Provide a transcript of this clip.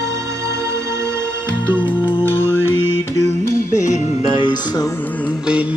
Tôi đứng bên này sông bên.